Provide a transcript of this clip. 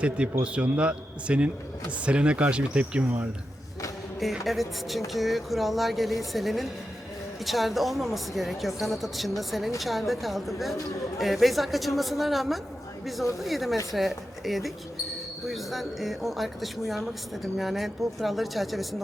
Ettiği pozisyonda senin Selen'e karşı bir tepkin vardı. Evet, çünkü kurallar gereği Selen'in içeride olmaması gerekiyor. Kanat atışında Selen içeride kaldı ve Beyza kaçırmasına rağmen biz orada 7 metre yedik. Bu yüzden o arkadaşımı uyarmak istedim. Yani handbol kuralları çerçevesinde.